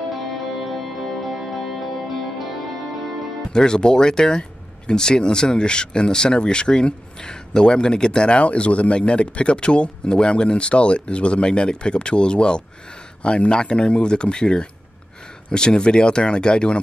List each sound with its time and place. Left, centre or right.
0.1 s music: centre
3.5 s speech: centre